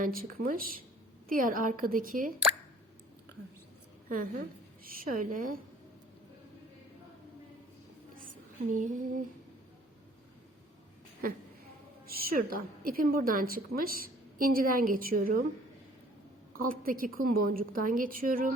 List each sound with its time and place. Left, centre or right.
0.0 s a woman's voice: right
4.8 s a woman's voice: right
8.7 s a woman's voice: right
12.0 s a woman's voice: right
16.6 s a woman's voice: right